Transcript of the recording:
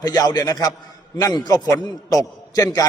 พะเยาเนี่ยนะครับ นั่นก็ฝนตกเช่นกัน